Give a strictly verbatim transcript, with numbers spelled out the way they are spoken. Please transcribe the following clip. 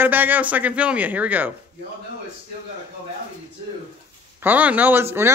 Gotta back up so I can film you. Here we go. Y'all know it's still gotta come out of you too. Hold on, no, let's we're not.